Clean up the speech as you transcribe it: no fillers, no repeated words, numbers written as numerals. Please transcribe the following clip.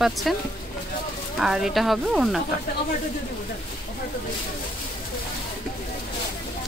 পাচ্ছেন। আর এটা হবে ওড়নাটা।